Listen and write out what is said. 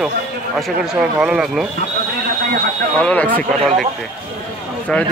আশা করি সবাই ভালো লাগলো, ভালো লাগছে কাঁঠাল দেখতে। চারিদিকে।